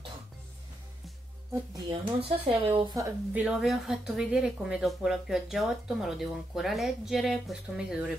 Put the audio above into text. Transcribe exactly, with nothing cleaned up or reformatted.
Oddio, non so se avevo ve lo avevo fatto vedere come Dopo la pioggia otto, ma lo devo ancora leggere. Questo mese dovrei